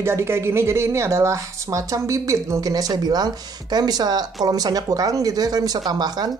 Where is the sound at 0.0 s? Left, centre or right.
Right.